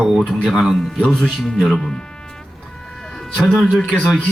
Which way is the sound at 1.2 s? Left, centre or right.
Centre.